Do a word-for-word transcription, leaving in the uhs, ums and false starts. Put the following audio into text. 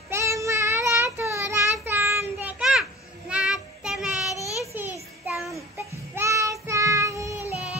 मारा थोड़ा सा देखा नाच मेरी सिस्टम पे वैसा ही ले।